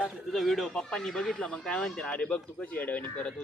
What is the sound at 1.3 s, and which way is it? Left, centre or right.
Speech, left.